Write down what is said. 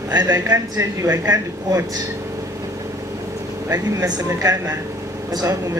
And I can't tell you, I can't quote, lakini inasemekana kwa sababu.